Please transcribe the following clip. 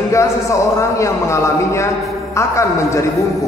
Hingga seseorang yang mengalaminya akan menjadi bungkuk.